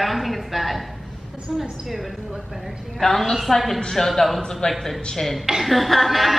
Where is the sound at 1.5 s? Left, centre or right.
Centre.